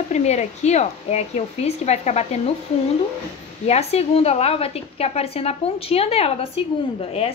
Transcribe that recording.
A primeira aqui, ó, é a que eu fiz, que vai ficar batendo no fundo. E a segunda lá, ó, vai ter que ficar aparecendo a pontinha dela, da segunda.